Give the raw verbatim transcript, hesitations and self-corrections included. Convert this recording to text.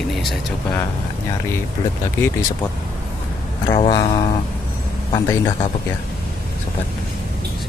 Ini saya coba nyari belet lagi di spot rawa Pantai Indah Kapuk ya, sobat.